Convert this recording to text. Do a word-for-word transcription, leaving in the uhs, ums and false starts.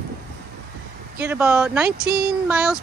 Get about nineteen miles.